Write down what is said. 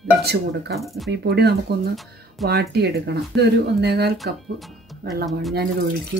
വെച്ച് കൊടുക്കാം. അപ്പോൾ ഈ പൊടി നമുക്കൊന്ന് വാട്ടിയെടുക്കണം. ഇതൊരു 1.25 കപ്പ് വെള്ളമാണ് ഞാനിത് ഒഴിക്കുക.